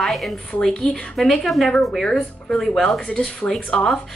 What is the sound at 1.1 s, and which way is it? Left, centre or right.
A woman's voice, centre.